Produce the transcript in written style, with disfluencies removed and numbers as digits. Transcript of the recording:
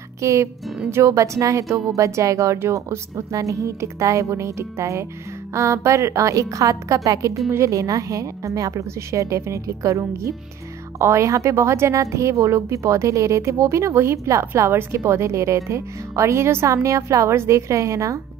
कि जो बचना है तो वो बच जाएगा और जो उतना नहीं टिकता है वो नहीं टिकता है। पर एक खाद का पैकेट भी मुझे लेना है, मैं आप लोगों से शेयर डेफिनेटली करूँगी। और यहाँ पे बहुत जना थे, वो लोग भी पौधे ले रहे थे, वो भी ना वही फ्लावर्स के पौधे ले रहे थे। और ये जो सामने आप फ्लावर्स देख रहे हैं ना,